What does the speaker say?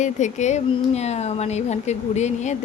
থেকে মানে ইভানকে ঘুরিয়ে নিয়ে।